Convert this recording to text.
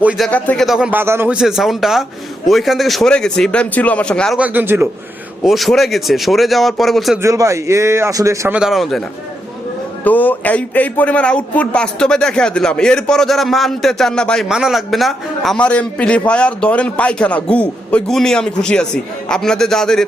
ওই জায়গা থেকে তখন বাঁধানো হয়েছে সাউন্ডটা, ওইখান থেকে সরে গেছে। ইব্রাহিম ছিল আমার সঙ্গে, আরো কয়েকজন ছিল, ও সরে গেছে। সরে যাওয়ার পরে বলছে জুয়েল ভাই এ আসলে সামনে দাঁড়ানো যায় না। তো এই পরিমাণ আউটপুট বাস্তবে দেখা দিলাম। এরপরও যারা মানতে চান না ভাই, মানা লাগবে না। আমার এমপ্লিফায়ার ধরেন পায়খানা গু, ওই গু নিয়ে আমি খুশি আছি। আপনাদের যাদের